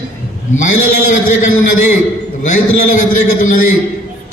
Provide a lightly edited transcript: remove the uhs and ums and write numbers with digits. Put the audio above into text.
మహిళలలో వ్యతిరేకంగా ఉన్నది, రైతులలో వ్యతిరేకత ఉన్నది.